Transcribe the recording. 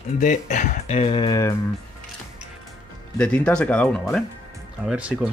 de tintas de cada uno, ¿vale? A ver si